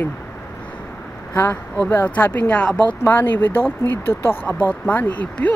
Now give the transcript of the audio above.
Ha? O, sabi niya, about money, we don't need to talk about money. If you